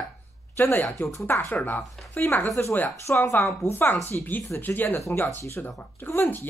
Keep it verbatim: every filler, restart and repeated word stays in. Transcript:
真的呀就出大事了啊！所以马克思说呀，双方不放弃彼此之间的宗教歧视的话，这个问题。